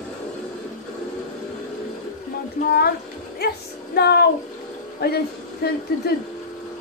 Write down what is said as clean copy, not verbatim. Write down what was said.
Come on, come on. Yes, no. I just turn, turn, turn.